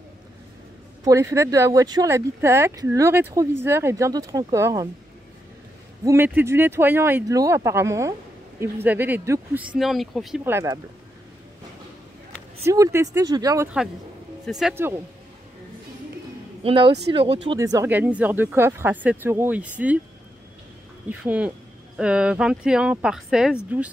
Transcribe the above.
Pour les fenêtres de la voiture, l'habitacle, le rétroviseur et bien d'autres encore. Vous mettez du nettoyant et de l'eau apparemment. Et vous avez les deux coussinets en microfibre lavables. Si vous le testez, je veux bien votre avis. C'est 7 €. On a aussi le retour des organiseurs de coffres à 7 € ici. Ils font 21 par 16, 12.